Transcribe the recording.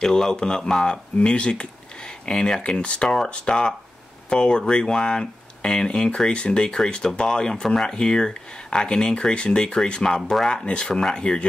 It'll open up my music, and I can start, stop, forward, rewind, and increase and decrease the volume from right here. I can increase and decrease my brightness from right here.